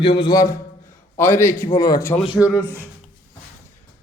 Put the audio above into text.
Videomuz var. Ayrı ekip olarak çalışıyoruz.